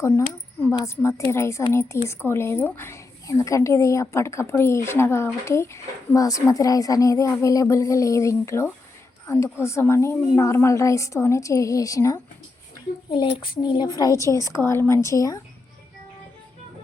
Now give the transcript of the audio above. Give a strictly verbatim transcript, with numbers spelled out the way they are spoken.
కొన్న బాస్మతి రైస్ అనేది తీసుకోలేదు. ఎందుకంటే ఇది అప్పటికప్పుడు చేసిన కాబట్టి బాస్మతి రైస్ అనేది అవైలబుల్గా లేదు ఇంట్లో. అందుకోసమని నార్మల్ రైస్తోనే చేసేసిన. ఇలా ఎగ్స్ని ఇలా ఫ్రై చేసుకోవాలి మంచిగా.